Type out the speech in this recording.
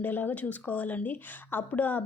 ఉండేలాగా చూసుకోవాలండి. అప్పుడు ఆ